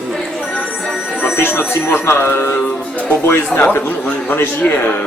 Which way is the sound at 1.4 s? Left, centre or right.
Left.